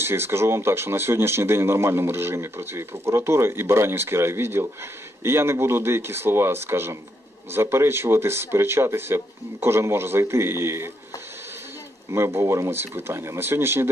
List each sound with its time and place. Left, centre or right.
0.0 s speech: right
12.1 s speech: right